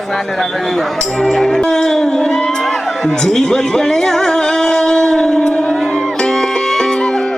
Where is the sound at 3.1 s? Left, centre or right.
Centre.